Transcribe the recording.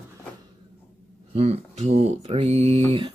1, 2, 3.